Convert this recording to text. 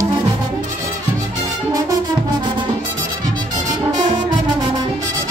(no speech)